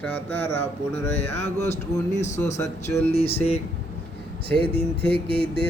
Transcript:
তারা 15ই আগস্ট 1947-এ। সেদিন থেকেই।